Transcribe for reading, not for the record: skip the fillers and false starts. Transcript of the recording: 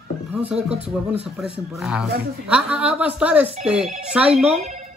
Vamos a ver cuántos huevones aparecen por ahí. Ah, okay. Va a estar Simon.